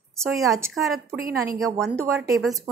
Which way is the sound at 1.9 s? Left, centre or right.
Centre.